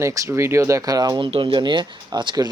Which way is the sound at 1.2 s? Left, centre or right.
Right.